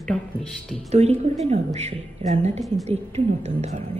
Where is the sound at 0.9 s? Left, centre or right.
Right.